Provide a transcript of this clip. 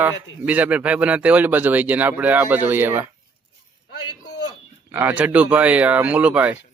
બીજા બે ભાઈ બના તે ઓલી બાજુ વહી ગયા ને આપણે આ બાજુ વહી આવ્યા. આ જડ્ડુભાઈ, આ મોલુભાઈ.